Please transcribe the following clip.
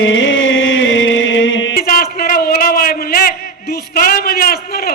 असणारा ओलावा आहे म्हणले दुष्काळामध्ये असणार.